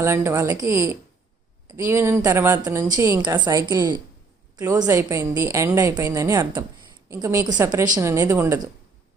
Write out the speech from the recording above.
అలాంటి వాళ్ళకి రీయూనియన్ తర్వాత నుంచి ఇంకా సైకిల్ క్లోజ్ అయిపోయింది, ఎండ్ అయిపోయిందని అర్థం. ఇంకా మీకు సెపరేషన్ అనేది ఉండదు.